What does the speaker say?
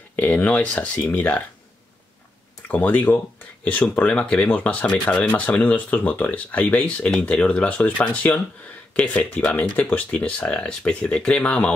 No es así, mirar. Como digo, es un problema que vemos cada vez más a menudo en estos motores. Ahí veis el interior del vaso de expansión, que efectivamente pues tiene esa especie de crema.